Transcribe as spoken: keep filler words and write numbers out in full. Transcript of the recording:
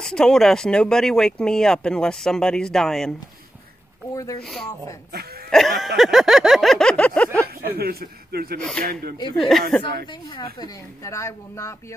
Told us nobody wake me up unless somebody's dying. Or there's dolphins. Oh, there's, there's an addendum to the If there's contract. something happening that I will not be